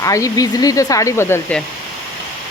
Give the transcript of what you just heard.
आई भिजली तर साडी बदलते.